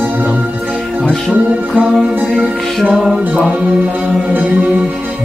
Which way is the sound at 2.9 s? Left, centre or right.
Centre.